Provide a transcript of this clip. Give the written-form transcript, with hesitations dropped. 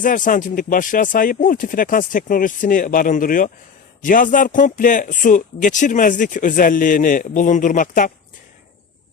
Santimlik başlığa sahip multifrekans teknolojisini barındırıyor. Cihazlar komple su geçirmezlik özelliğini bulundurmakta.